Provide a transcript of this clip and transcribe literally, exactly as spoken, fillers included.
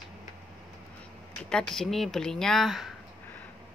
Kita di sini belinya.